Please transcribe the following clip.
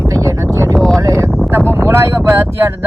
થઈ જાય ને અત્યારે જો હાલે છે. બહુ મોડા આવ્યા ભાઈ અત્યારે.